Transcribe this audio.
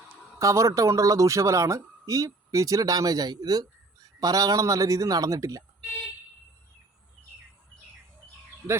കവറിട്ട കൊണ്ടുള്ള ദൂഷ്യഫലമാണ് ഈ പീച്ചിൽ ഡാമേജായി. ഇത് പരാഗണം നല്ല രീതിയിൽ നടന്നിട്ടില്ല. ഇതിന്റെ.